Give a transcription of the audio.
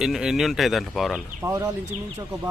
ఎన్ని ఉంటాయి దాంట్లో పావురాలు? పావురాలు ఇంచుమించు ఒక